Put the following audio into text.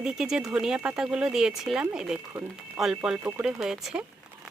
এদিকে যে ধনিয়া পাতাগুলো দিয়েছিলাম, এই দেখুন অল্প অল্প করে হয়েছে।